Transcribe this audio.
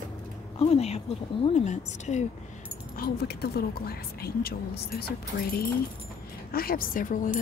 Oh, and they have little ornaments too. Oh, look at the little glass angels. Those are pretty. I have several of